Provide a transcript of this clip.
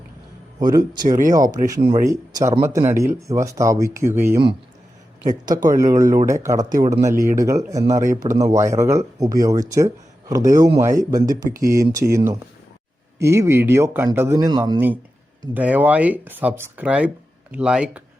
ഒരു ചെറിയ ഓപ്പറേഷൻ വഴി ചർമ്മത്തിനടിയിൽ ഇവ സ്ഥാപിക്കുകയും രക്തക്കുഴലുകളിലൂടെ കടത്തിവിടുന്ന ലീഡുകൾ എന്നറിയപ്പെടുന്ന വയറുകൾ ഉപയോഗിച്ച് ഹൃദയവുമായി ബന്ധിപ്പിക്കുകയും ചെയ്യുന്നു. ഈ വീഡിയോ കണ്ടതിന് നന്ദി. ദയവായി സബ്സ്ക്രൈബ്, ലൈക്ക്.